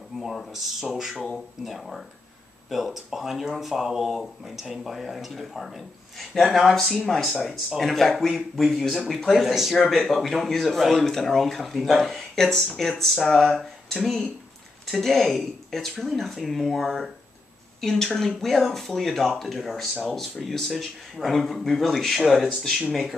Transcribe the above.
More of a social network built behind your own firewall, maintained by your IT department. Now I've seen MySites, and in fact we've used it. We play with it here a bit, but we don't use it fully within our own company. No. But it's to me today, it's really nothing more. Internally, we haven't fully adopted it ourselves for usage, and we really should. It's the shoemaker.